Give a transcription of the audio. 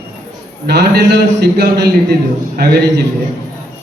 ನಾನೆಲ್ಲ ಸಿಗ್ಗಾಂವ್ನಲ್ಲಿ ಇದ್ದಿದ್ದು, ಹಾವೇರಿ ಜಿಲ್ಲೆ.